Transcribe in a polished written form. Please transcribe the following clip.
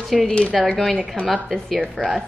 Opportunities that are going to come up this year for us.